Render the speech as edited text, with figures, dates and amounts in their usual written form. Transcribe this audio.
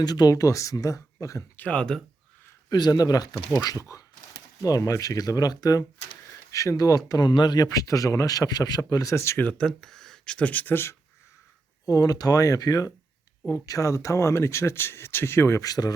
Doldu aslında. Bakın kağıdı üzerine bıraktım. Boşluk. Normal bir şekilde bıraktım. Şimdi o alttan onlar yapıştıracak ona. Şap şap şap böyle ses çıkıyor zaten. Çıtır çıtır. O onu tavan yapıyor. O kağıdı tamamen içine çekiyor o yapıştırarak.